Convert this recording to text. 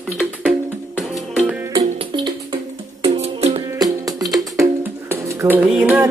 कोई ना।